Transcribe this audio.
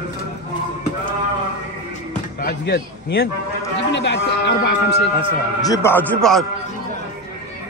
بعد قد اثنين؟ جبنا بعد 4 5. جيب بعد، جيب بعد.